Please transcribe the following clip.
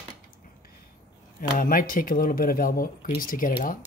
Might take a little bit of elbow grease to get it up.